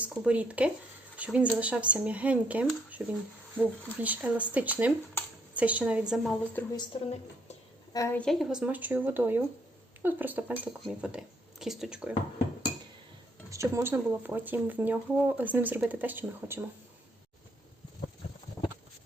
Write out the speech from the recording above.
Сковорідки, щоб він залишався м'ягеньким, щоб він був більш еластичним. Це ще навіть замало з другої сторони. Я його змащую водою, от просто пензликом і води, кісточкою, щоб можна було потім з ним зробити те, що ми хочемо.